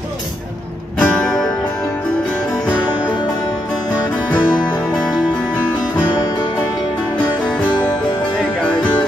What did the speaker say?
Hey guys.